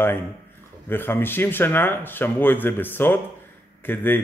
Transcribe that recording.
ו-50 שנה שמרו את זה בסוד, כדי.